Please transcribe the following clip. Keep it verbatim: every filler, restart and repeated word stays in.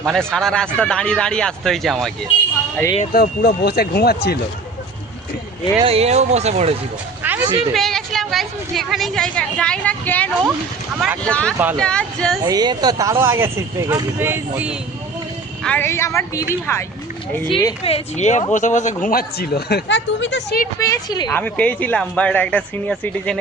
মানে সারা রাস্তা দাঁড়িয়ে দাঁড়িয়ে আসতে হয়েছে আমাকে। আর এ তো পুরো বসে ঘুমাচ্ছিল, এ এও বসে পড়েছিল। আমি সিট পেয়ে গেছিলাম গাইস, যেখানেই যাই যাই না কেন আমার ভাগ্য খুব ভালো। লাকটা জাস্ট এ তো তারও আগে সিট পেয়ে গেছিল। অ্যামেজিং। আর এই আমার দিদি ভাই সিট এই এ পেয়েছিল। এ বসে বসে ঘুমাচ্ছিল। না, তুমি তো সিট পেয়েছিলে। আমি পেয়েছিলাম, বাট একটা সিনিয়র সিটিজেন।